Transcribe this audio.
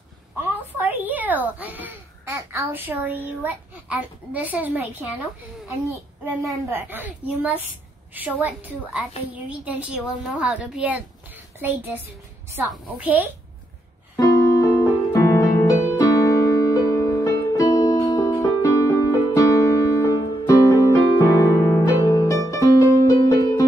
All for you. And I'll show you it. And this is my piano. And remember, you must show it to Ate Yuri, then she will know how to play this song, okay?